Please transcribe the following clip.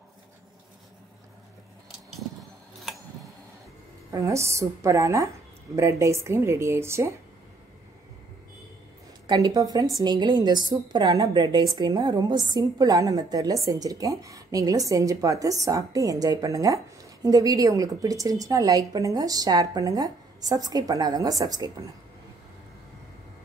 பாருங்க, சூப்பரான bread ice cream ready ஆயிடுச்சு. கண்டிப்பாக ஃப்ரெண்ட்ஸ், நீங்களும் இந்த சூப்பரான பிரெட் ஐஸ்கிரீமை ரொம்ப சிம்பிளான மெத்தடில் செஞ்சுருக்கேன். நீங்களும் செஞ்சு பார்த்து சாப்பிட்டு என்ஜாய் பண்ணுங்கள். இந்த வீடியோ உங்களுக்கு பிடிச்சிருந்துச்சுன்னா லைக் பண்ணுங்கள், ஷேர் பண்ணுங்கள், சப்ஸ்கிரைப் பண்ணாதவங்க சப்ஸ்கிரைப் பண்ணுங்கள்.